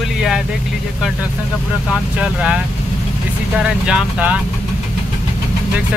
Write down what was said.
खुल गया है, देख लीजिए कंस्ट्रक्शन का पूरा काम चल रहा है, इसी कारण जाम था। देख।